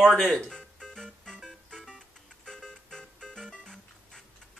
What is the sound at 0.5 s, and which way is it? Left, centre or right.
Music, centre.